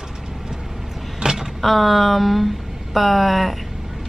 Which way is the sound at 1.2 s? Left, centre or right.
Centre.